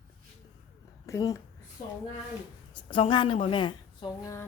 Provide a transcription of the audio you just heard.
ถึง สองงาน สองงานหนึ่งบ่แม่ สองงาน